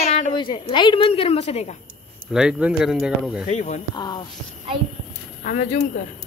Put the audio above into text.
8 बजे लाइट बंद कर मसे देखा। लाइट बंद करने देखाड़ो के? हाँ। हमें जूम कर।